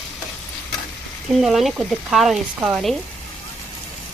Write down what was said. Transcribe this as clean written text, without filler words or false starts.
ఇందులోనే కొద్దిగా కారం వేసుకోవాలి.